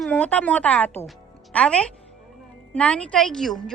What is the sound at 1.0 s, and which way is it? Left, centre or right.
Music, centre.